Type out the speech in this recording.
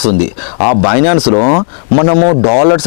ఉంది. ఆ బైనాన్స్లో మనము డాలర్స్.